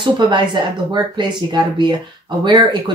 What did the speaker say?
Supervisor at the workplace, you got to be aware. It could